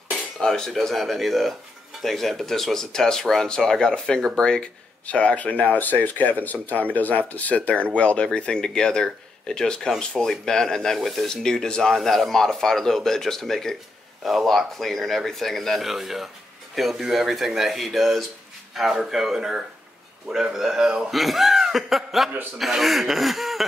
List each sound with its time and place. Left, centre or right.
0.4 s speech: centre
11.0 s speech: centre
11.2 s speech: centre
21.1 s speech: centre